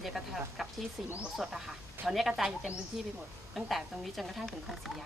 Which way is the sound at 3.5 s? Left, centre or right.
Centre.